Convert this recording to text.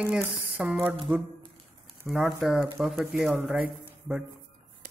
Is somewhat good, not perfectly alright, but.